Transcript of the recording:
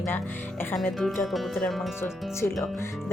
না। এখানে দুইটা কবুতরের মাংস ছিল।